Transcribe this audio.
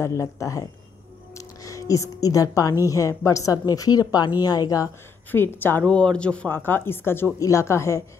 लगता है। इस इधर पानी है, बरसात में फिर पानी आएगा, फिर चारों ओर जो फाका इसका जो इलाका है।